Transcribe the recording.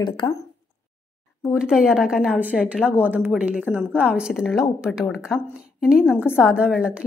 എടുക്കാം. ഭൂരി തയ്യാറാക്കാൻ ആവശ്യമായിട്ടുള്ള ഗോതമ്പ് പൊടിയിലേക്ക് നമുക്ക് ആവശ്യത്തിനുള്ള ഉപ്പിട്ട് കൊടുക്കാം. ഇനി നമുക്ക് സാധാ വെള്ളത്തിൽ